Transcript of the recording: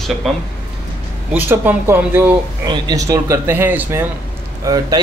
Booster pump को हम जो इंस्टॉल करते हैं, इसमें हम टाई।